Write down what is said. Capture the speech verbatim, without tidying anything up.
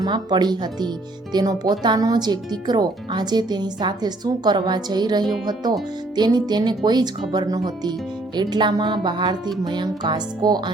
પડી હતી. તેનો પોતાનો જ એક દીકરો આજે તેની સાથે શું કરવા જઈ રહ્યો હતો તેની તેને કોઈ જ ખબર નહોતી. એટલામાં બહારથી મયંક કાંસકો.